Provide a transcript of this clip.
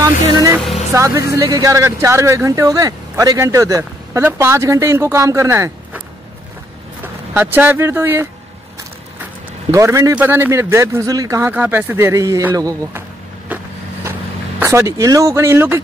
काम किया इन्होंने, 7 बजे से लेकर 11 घंटे, 4 घंटे हो गए और 1 घंटे उधर, मतलब 5 घंटे इनको काम करना है। अच्छा है फिर तो ये गवर्नमेंट भी पता नहीं बेफिजूल की कहाँ कहाँ पैसे दे रही है इन लोगों को। सॉरी, इन लोगों को नहीं, इन लोगों की।